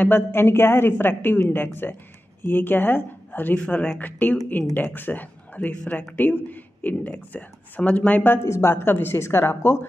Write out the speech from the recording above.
बात, एन क्या है, रिफ्रैक्टिव इंडेक्स है, ये क्या है, रिफ्रैक्टिव इंडेक्स है, रिफ्रैक्टिव इंडेक्स है। समझ में आई बात? इस बात का विशेषकर आपको।